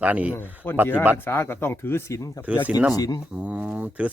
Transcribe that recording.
านี่ คนที่ ปฏิบัติ รักษาก็ต้องถือศีลครับ ถือศีลนำ อย่ากินศีล ถือ